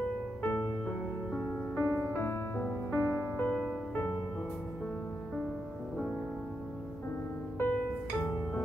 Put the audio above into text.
(no speech)